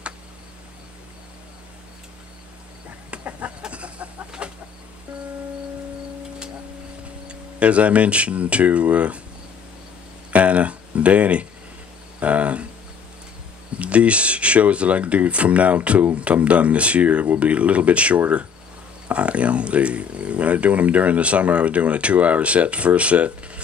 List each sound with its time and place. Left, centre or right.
3.3 s chicken: right
3.6 s a sound: right
4.4 s chicken: right
7.2 s speech: right
10.3 s a sound: right
13.7 s speech: right